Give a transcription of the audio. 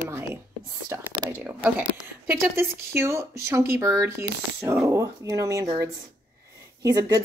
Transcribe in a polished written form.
My stuff that I do. Okay, picked up this cute chunky bird. He's so, you know me and birds. He's a good